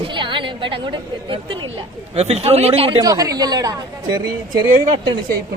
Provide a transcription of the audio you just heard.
ആണ്, ബട്ട് അങ്ങോട്ട് എത്തുന്നില്ല. ഫിൽറ്റർ ഒന്നുകൂടി കൂട്ടിയാൽ മതി. ഇല്ലല്ലോടാ. ചെറിയൊരു കട്ടുണ്ട്, ഷേപ്പ്.